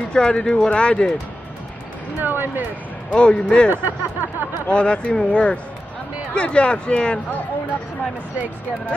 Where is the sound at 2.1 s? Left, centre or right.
Right.